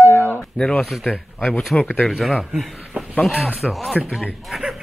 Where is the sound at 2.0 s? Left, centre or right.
Centre.